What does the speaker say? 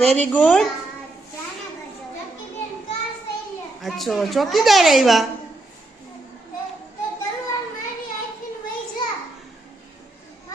Very good. અચ્છા, ચોકીદાર આવ્યા.